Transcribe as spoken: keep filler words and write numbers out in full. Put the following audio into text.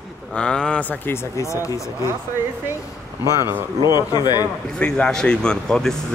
Ah, saquei, saquei, saquei, saquei. Nossa, esse, hein? Mano, louco, hein, velho? O que vocês acham aí, mano? Qual desses